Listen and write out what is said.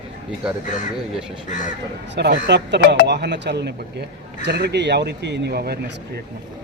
ಈ ಕಾರ್ಯಕ್ರಮಕ್ಕೆ ಯಶಸ್ವಿ ಮಾಡ್ತಾರೆ. ಸರ್, ಅಪ್ರಾಪ್ತರ ವಾಹನ ಚಾಲನೆ ಬಗ್ಗೆ ಜನರಿಗೆ ಯಾವ ರೀತಿ ನೀವು ಅವೇರ್ನೆಸ್ ಕ್ರಿಯೇಟ್ ಮಾಡ್ತೀರಾ?